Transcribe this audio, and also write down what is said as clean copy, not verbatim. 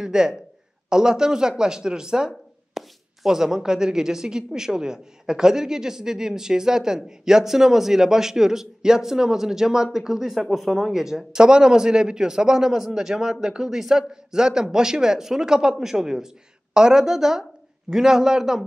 Allah'tan uzaklaştırırsa o zaman Kadir Gecesi gitmiş oluyor. Kadir Gecesi dediğimiz şey zaten yatsı namazıyla başlıyoruz. Yatsı namazını cemaatle kıldıysak o son 10 gece. Sabah namazıyla bitiyor. Sabah namazını da cemaatle kıldıysak zaten başı ve sonu kapatmış oluyoruz. Arada da günahlardan